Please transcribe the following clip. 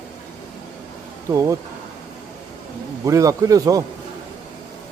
또 물에다 끓여서.